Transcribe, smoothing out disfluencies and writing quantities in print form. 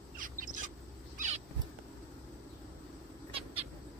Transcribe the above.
(no speech)